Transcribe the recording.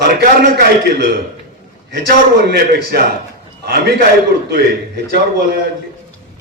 सरकारनं काय केलं ह्याच्यावर बोलण्यापेक्षा आम्ही काय करतोय ह्याच्यावर बोलायला लागले.